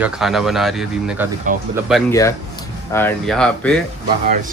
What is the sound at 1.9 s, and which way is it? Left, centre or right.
Speech, centre.